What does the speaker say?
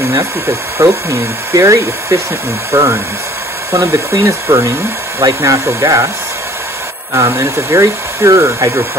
And that's because propane very efficiently burns. It's one of the cleanest burning, like natural gas, and it's a very pure hydrocarbon.